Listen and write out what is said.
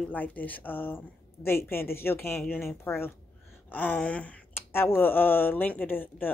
Like this vape pen, this Yocan Union Pro. I will link to the